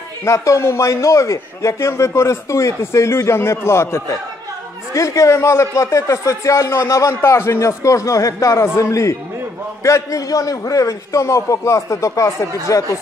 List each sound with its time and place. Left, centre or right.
0.2 s a man's voice: left